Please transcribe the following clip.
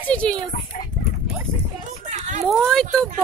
Tidinhos. Muito bom.